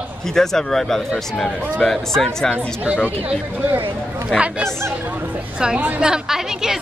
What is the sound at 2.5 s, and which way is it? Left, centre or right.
Speech, right.